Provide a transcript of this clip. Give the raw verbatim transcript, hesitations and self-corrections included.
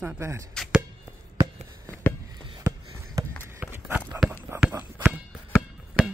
Not bad.